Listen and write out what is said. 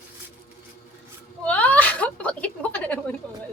Wow! Pakita mo ka na naman mga.